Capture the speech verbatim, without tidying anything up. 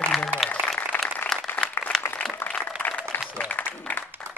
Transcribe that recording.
Thank you very much. Thanks a lot.